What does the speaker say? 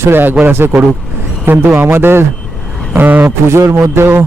বছরে একবার আসে করুক, কিন্তু আমাদের পুজোর মধ্যেও।